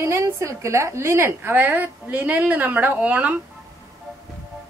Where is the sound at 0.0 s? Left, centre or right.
Right; by 3.3 s centre.